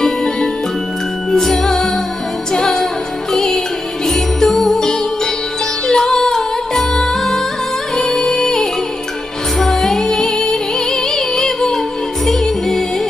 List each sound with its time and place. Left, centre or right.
1.3 s music: centre